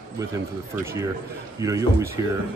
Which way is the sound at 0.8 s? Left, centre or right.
Centre.